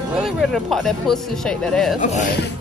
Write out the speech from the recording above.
Really ready to pop that pussy, shake that ass. Like.